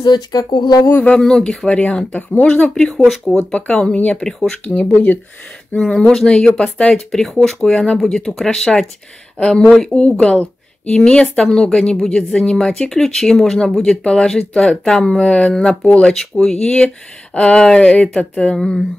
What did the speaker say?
Как угловую во многих вариантах. Можно в прихожку, вот пока у меня прихожки не будет, можно ее поставить в прихожку, и она будет украшать мой угол. И места много не будет занимать, и ключи можно будет положить там на полочку, и этот.